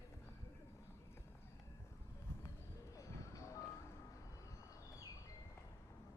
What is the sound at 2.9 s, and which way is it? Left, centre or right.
Music, left.